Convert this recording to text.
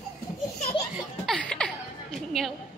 Lingaw.